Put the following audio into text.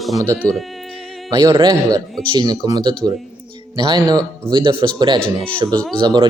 Комендатури. Майор Реглер, очільник комендатури, негайно видав розпорядження, щоб забороняти.